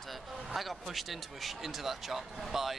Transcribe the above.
I got pushed into that shop by